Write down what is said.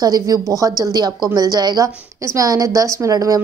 का रिव्यू बहुत जल्दी आपको मिल जाएगा। इसमें मैंने 10 मिनट में।